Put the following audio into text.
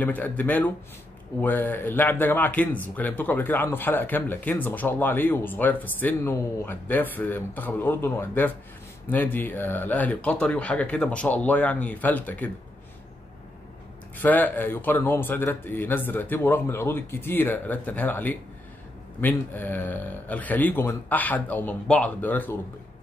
متقدمة له. واللاعب ده يا جماعة كنز، وكلمتكم قبل كده عنه في حلقة كاملة، كنز ما شاء الله عليه، وصغير في السن وهداف منتخب الأردن وهداف نادي الأهلي القطري وحاجه كده ما شاء الله، يعني فلته كده. فيقال ان هو مستعد ينزل راتبه رغم العروض الكتيرة التي تنهال عليه من الخليج ومن أحد أو من بعض الدوريات الأوروبية.